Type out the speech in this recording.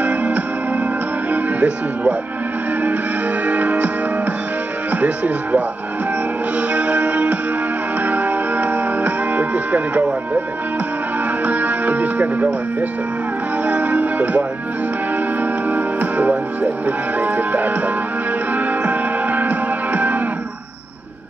This is what we're just going to go on living. We're just going to go on missing the ones that didn't make it back home.